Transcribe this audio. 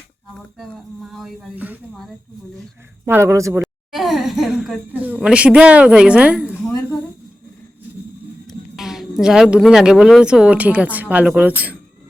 আবার তো মা ওই বাড়ি রয়েছে, মার একটু বলে এসো। ভালো করেছে বলে, মানে সিধা হয়ে গেছে। হ্যাঁ, ঘুমের ঘরে। যাই হোক, দুদিন আগে বলেছো, ও ঠিক আছে, ভালো করেছে।